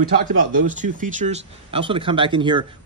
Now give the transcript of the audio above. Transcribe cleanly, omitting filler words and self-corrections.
We talked about those two features. I also want to come back in here.